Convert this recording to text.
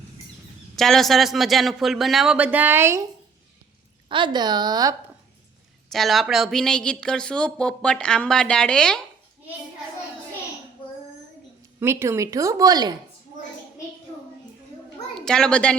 ચાલો, સરસ મજાનું ફૂલ બનાવો બધાય. અદબ. ચાલો, આપણે અભિનય ગીત કરશું. પોપટ આંબા ડાળે મીઠું મીઠું બોલે. ચાલો બધા.